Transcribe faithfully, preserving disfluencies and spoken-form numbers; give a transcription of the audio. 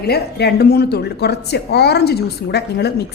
രണ്ട് മൂന്ന് തുള്ളി കുറച്ച് ഓറഞ്ച് ജ്യൂസും കൂടെ നിങ്ങൾ മിക്സ്.